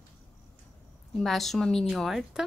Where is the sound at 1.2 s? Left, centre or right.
Centre.